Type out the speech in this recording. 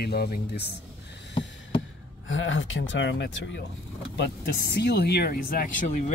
Loving this Alcantara material, but the seal here is actually